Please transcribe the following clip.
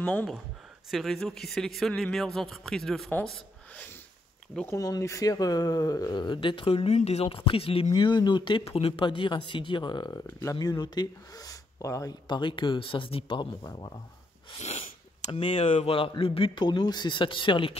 Membres, c'est le réseau qui sélectionne les meilleures entreprises de France. Donc on en est fier d'être l'une des entreprises les mieux notées, pour ne pas dire ainsi dire la mieux notée. Voilà, il paraît que ça se dit pas, bon ben voilà. Mais voilà, le but pour nous, c'est satisfaire les